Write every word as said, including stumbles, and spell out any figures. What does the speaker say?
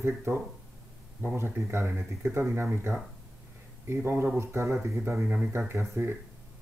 Defecto, vamos a clicar en etiqueta dinámica y vamos a buscar la etiqueta dinámica que hace.